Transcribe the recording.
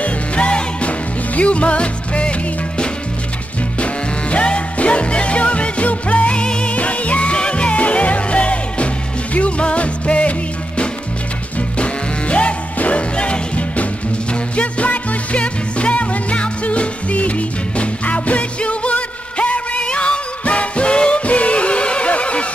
You must pay. Just as sure as you play, yeah, yeah. You must pay. Yes, you pay. Just like a ship sailing out to sea. I wish you would hurry on back to me. Just as